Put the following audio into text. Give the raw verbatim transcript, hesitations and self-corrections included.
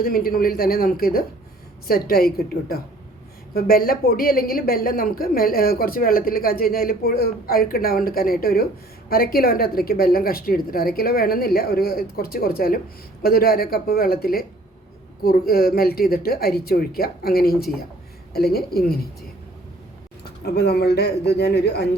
മിനിറ്റിനുള്ളിൽ തന്നെ നമുക്കിത് സെറ്റായി കിട്ടും കേട്ടോ. ഇപ്പോൾ ബെല്ലപ്പൊടി അല്ലെങ്കിൽ ബെല്ലം നമുക്ക് കുറച്ച് വെള്ളത്തിൽ കാച്ചി കഴിഞ്ഞാൽ അതിൽ അഴുക്കുണ്ടാവാണ്ടിരിക്കാനായിട്ട് ഒരു അര കിലോന്റെ അത്രയ്ക്ക് ബെല്ലം കഷ്ടി എടുത്തിട്ട്, അര കിലോ വേണമെന്നില്ല, ഒരു കുറച്ച് കുറച്ചാലും അതൊരു അര കപ്പ് വെള്ളത്തിൽ കുറു മെൽറ്റ് ചെയ്തിട്ട് അരിച്ചൊഴിക്കുക. അങ്ങനെയും ചെയ്യാം, അല്ലെങ്കിൽ ഇങ്ങനെയും ചെയ്യാം. അപ്പോൾ നമ്മളുടെ ഇത് ഞാനൊരു അഞ്ച്.